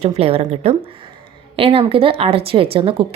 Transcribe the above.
ഫ്ലേവറും കിട്ടും. ഇനി നമുക്കിത് അടച്ച് വെച്ചൊന്ന് കുക്ക്.